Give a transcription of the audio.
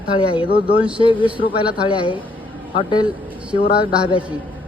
थाळी आहे. 220 रुपयाला थाळी आहे हॉटेल शिवराज ढाब्याची.